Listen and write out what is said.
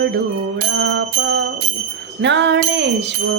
डोळा पाहू ज्ञानेश्वर.